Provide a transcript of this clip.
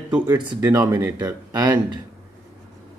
To its denominator and.